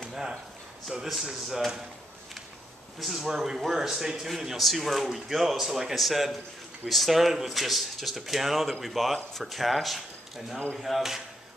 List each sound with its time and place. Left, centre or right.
0.0 s a sound: centre
1.0 s speech: centre
3.0 s speech: centre